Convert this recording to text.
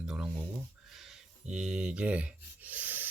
넣어놓은 거고, 이게.